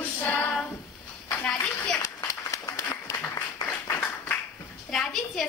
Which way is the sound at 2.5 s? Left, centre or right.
Left.